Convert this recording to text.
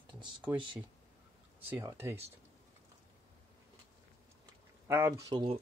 And squishy. Let's see how it tastes. Absolutely.